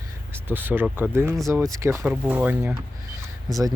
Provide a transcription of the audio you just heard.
141 заводське фарбування. Задні.